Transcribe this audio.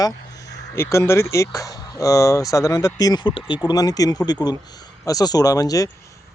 एकंदरीत एक साधारणतः 3 फूट इकडून आणि 3 फूट इकडून असं सोडा, म्हणजे.